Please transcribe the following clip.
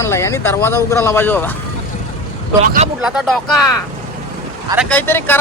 यांनी दरवाजा उघडायला पाहिजे होता. डोका फुटला तर डोका. अरे काहीतरी करा.